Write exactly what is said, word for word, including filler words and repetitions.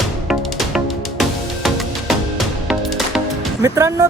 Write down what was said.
मित्रांनो.